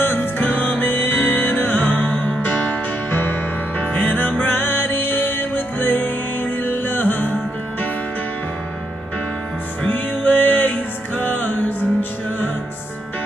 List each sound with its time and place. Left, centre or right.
0.0 s music: left
9.8 s music: left